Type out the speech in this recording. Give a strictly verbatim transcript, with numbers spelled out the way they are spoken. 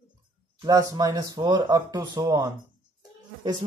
plus minus four up to so on. इसमें।